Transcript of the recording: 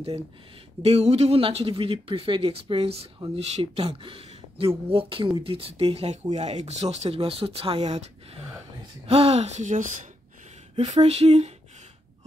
Then they would even actually really prefer the experience on this ship than the walking we did today. Like, we are exhausted, we are so tired. So just refreshing.